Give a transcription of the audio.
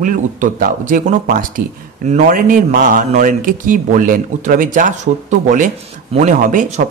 উত্তর দাও, যে কোনো পাঁচটি। নরেনের মা নরেনকে কি বললেন? উত্তর হবে যা সত্য বলে মনে হবে সব।